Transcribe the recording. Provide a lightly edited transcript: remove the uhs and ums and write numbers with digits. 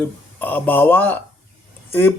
Abawa.